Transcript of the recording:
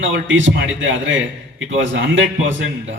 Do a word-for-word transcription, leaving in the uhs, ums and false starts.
Hour teach ಮಾಡಿದ್ದೆ ಆದರೆ it was hundred percent.